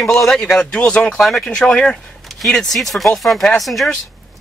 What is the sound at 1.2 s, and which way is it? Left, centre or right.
Speech, centre.